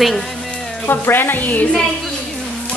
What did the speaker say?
What brand are you using? Maggi.